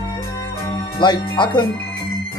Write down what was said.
Like, I couldn't.